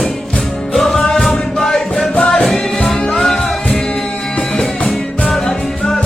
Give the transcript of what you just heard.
তোমায় আমি পাইতে পারি। বাকি।